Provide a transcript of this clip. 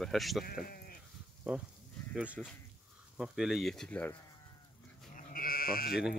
80 dənə. Bax, görürsünüz. Bax, belə yetiklərdir. Bax, gedin.